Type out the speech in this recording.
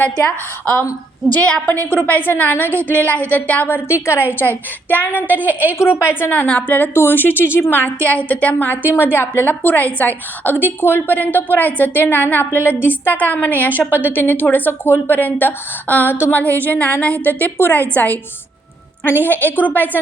त्या जे आपण 1 रुपयाचं नाणं घेतलेलं आहे तर त्यावरती करायचे आहेत. त्यानंतर हे 1 रुपयाचं नाणं आपल्याला तुळशीची जी माती आहे तर त्या मातीमध्ये आपल्याला पुरायचं आहे. अगदी खोलपर्यंत पुरायचं. ते नाणं आपल्याला दिसता कामा नये अशा पद्धतीने थोडंसं खोलपर्यंत तुम्हाला हे जे नाणं आहे तर ते पुरायचं आहे. आणि हे 1 रुपयाचं